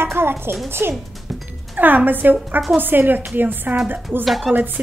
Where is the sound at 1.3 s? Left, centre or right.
Centre.